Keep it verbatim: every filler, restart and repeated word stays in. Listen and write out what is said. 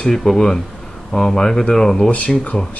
채비법은 어, 말 그대로 no sinker.